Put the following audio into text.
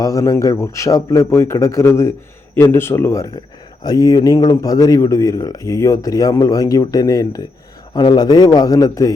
வாகனங்கள் ஒர்க் ஷாப்பில் போய் கிடக்கிறது என்று சொல்லுவார்கள். ஐயோ, நீங்களும் பதறி விடுவீர்கள், ஐயோ தெரியாமல் வாங்கிவிட்டேனே என்று. ஆனால் அதே வாகனத்தை